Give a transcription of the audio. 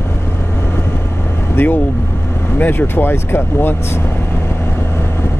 The old measure twice, cut once.